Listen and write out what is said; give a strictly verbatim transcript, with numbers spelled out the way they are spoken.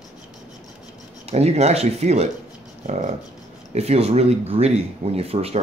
And you can actually feel it. Uh, it feels really gritty when you first start.